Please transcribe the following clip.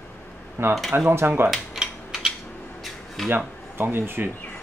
那安装枪管一样装进去。